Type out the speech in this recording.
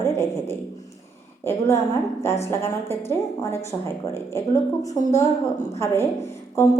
করে রেখে দিই। এগুলো আমার গাছ লাগানোর ক্ষেত্রে অনেক সহায় করে। এগুলো খুব সুন্দরভাবে।